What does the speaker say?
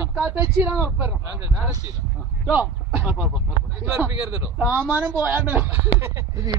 Touch ചെയ്യാന്ന് ഉറപ്പ് വരണം കേട്ടോ. സാമാനം പോയാണ്ട്.